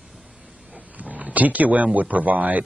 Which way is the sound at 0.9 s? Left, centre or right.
Right.